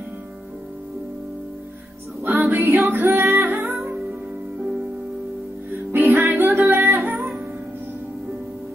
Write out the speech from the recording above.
So I'll be your clown behind the glass.